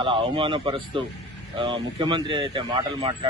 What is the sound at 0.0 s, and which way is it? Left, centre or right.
Speech, centre.